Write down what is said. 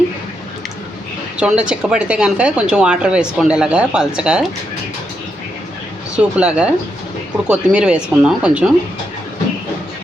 చూడండి, చిక్కబడితే కనుక కొంచెం వాటర్ వేసుకోండి ఇలాగా పలచగా సూపులాగా. ఇప్పుడు కొత్తిమీర వేసుకుందాం కొంచెం.